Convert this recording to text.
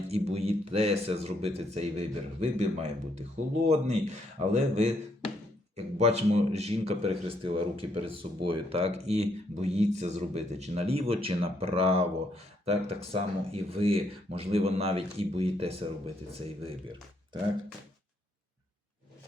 І боїтеся зробити цей вибір. Вибір має бути холодний, але ви, як бачимо, жінка перехрестила руки перед собою, так, і боїться зробити чи наліво, чи направо. Так само і ви, можливо, навіть і боїтеся робити цей вибір. Так?